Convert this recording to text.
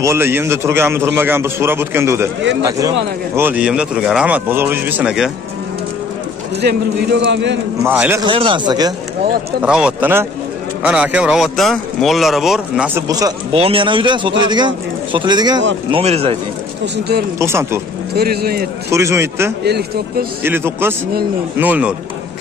Bolalar yemda turganmi, turmaganmi bir so'rab o'tgan dedi. Yemda turgan aka. Bo'ldi, yemda turgan. Rahmat, bozoringiz bersin aka. Biz ham bir videoga olib bering. Mayli, qayerdansiz aka? Ravotdan. Ravotdan, a? Mana akam Ravotdan mollari bor. Nasib bo'lsa, bormi yana uyda sotiladigan? Sotiladigan? Nomeringizni ayting. 94 94 417 417 59 59 00. 00.